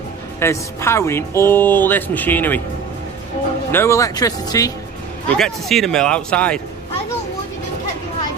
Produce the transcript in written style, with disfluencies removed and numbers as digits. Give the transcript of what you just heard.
is powering all this machinery. No electricity. You'll get to see the mill outside. I thought water just kept behind.